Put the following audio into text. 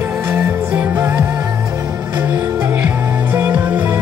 편지와 말하지 못한.